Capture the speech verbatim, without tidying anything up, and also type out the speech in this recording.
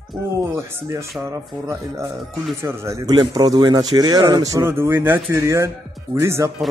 وحسن لي الشرف والرأي كله تيرجع لي. قول لهم produit naturel ولا ماشي؟ produit naturel و les.